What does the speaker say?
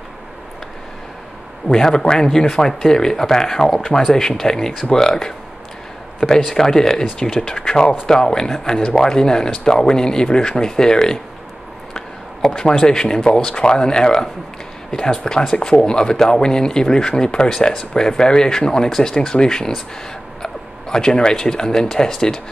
We have a grand unified theory about how optimization techniques work. The basic idea is due to Charles Darwin and is widely known as Darwinian evolutionary theory. Optimization involves trial and error. It has the classic form of a Darwinian evolutionary process where variation on existing solutions are generated and then tested.